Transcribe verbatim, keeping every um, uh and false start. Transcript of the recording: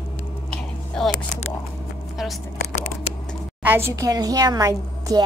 Okay, it likes the wall. It'll stick to the wall. As you can hear, my dad.